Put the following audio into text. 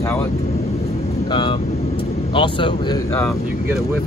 Metallic. Also, you can get it with